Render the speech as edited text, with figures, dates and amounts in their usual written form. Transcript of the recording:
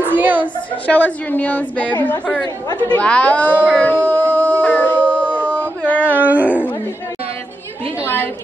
Nails. Show us your nails, babe. Wow. Big life.